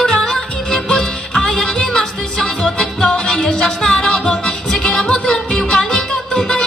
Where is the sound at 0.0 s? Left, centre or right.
Left.